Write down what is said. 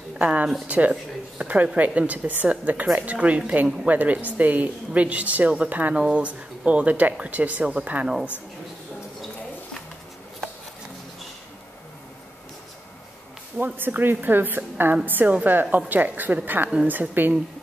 To appropriate them to the correct grouping, whether it's the ridged silver panels or the decorative silver panels. Once a group of silver objects with the patterns have been